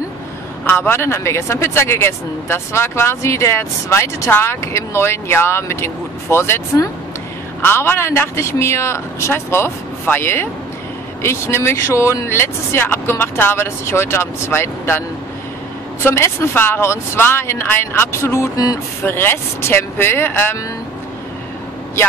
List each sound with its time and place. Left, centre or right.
0.7 s speech: left